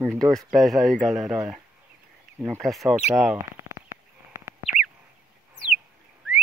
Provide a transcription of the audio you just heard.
Os dois pés aí, galera, olha. Não quer soltar, ó.